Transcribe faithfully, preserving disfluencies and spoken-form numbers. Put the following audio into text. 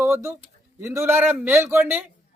పోవద్దు. హిందువులారా మేల్కోండి.